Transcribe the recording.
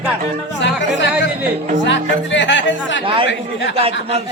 साखर दिली. साखर दिली आहे. काय गुरुजी, काय तुम्हाला?